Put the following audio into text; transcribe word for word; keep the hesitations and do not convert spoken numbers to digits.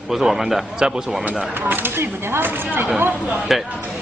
不是我们的，这不是我们的。不是你们的哈，这个。对。